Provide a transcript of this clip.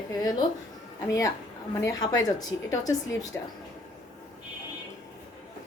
দেখা গেল আমি মানে হাঁপায় যাচ্ছি। এটা হচ্ছে স্লিভসটা।